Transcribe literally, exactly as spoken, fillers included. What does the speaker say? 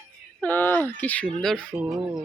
আহ কি সুন্দর ফুল।